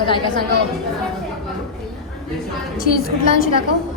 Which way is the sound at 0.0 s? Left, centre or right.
Centre.